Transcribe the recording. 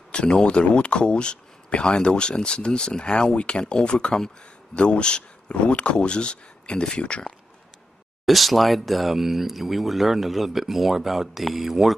To know the root cause behind those incidents and how we can overcome those root causes in the future. This slide, we will learn a little bit more about the water.